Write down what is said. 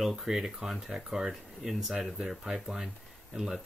It'll create a contact card inside of their pipeline and let